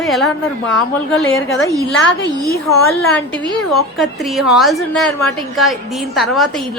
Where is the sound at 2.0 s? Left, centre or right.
Left.